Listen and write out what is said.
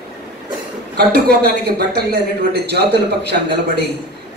కట్టుకోవడానికి బట్టలు లేనటువంటి జాతుల పక్షాన్ని నిలబడి.